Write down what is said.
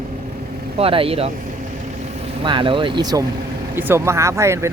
พอได้อยู่ดอก มาแล้วเว้ย อีสม อีสมมหาภัยมันไป